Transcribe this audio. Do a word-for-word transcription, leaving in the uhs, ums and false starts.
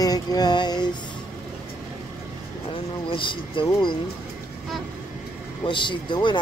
There, guys. I don't know what she's doing. What she doing?